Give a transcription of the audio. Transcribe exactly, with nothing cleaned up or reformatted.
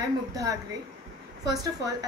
I'm Mugdha Agre. First of all,